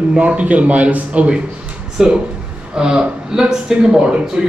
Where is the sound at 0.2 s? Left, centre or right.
Right.